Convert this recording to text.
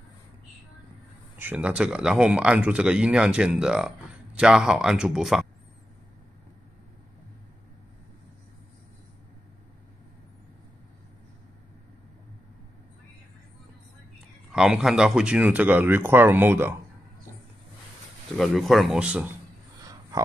选到这个，然后我们按住这个音量键的加号，按住不放。好，我们看到会进入这个 Recovery Mode，这个 Recovery 模式。好。